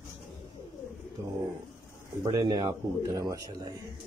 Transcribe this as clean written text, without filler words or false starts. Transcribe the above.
तो बड़े नयाब कबूतर है माशाल्लाह।